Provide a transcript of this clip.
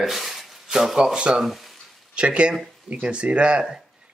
So I've got some chicken, you can see that.